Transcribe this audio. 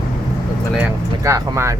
ตกแมลงไม่กล้าเข้ามา